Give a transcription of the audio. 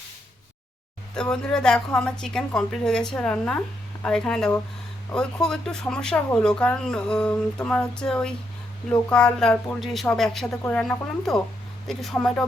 তো বন্ধুরা দেখো আমার চিকেন কমপ্লিট হয়ে গেছে রান্না। আর এখানে দেখো ওই খুব একটু সমস্যা হলো, কারণ তোমার হচ্ছে ওই লোকাল আর পোলট্রি সব একসাথে করে রান্না করলাম, তো একটু সময়টাও।